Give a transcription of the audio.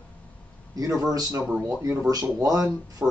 Universe number one, Universal 1 for